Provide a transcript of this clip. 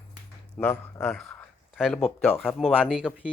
เนาะอ่ะใช้ระบบเจาะครับ เมื่อวานนี้ก็พี่